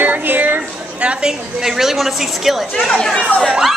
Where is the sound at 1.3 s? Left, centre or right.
Centre.